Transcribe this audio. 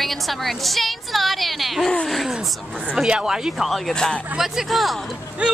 Spring and summer, and Shane's not in it. Well, yeah, why are you calling it that? What's it called?